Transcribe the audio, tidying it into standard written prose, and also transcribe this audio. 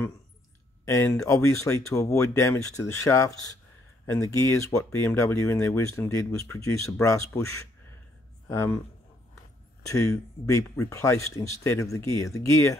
And obviously to avoid damage to the shafts and the gears, what BMW in their wisdom did was produce a brass bush to be replaced instead of the gear. The gear